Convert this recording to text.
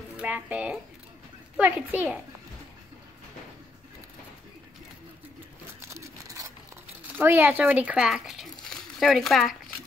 Wrap it. Oh, I can see it. Oh yeah, it's already cracked. It's already cracked.